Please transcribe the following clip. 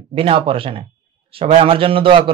বিনা অপারেশনে। সবাই আমার জন্য দোয়া।